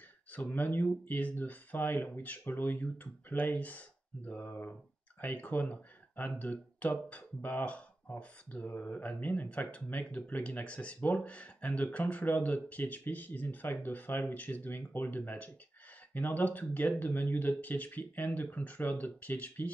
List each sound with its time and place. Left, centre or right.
0.4 s speech: left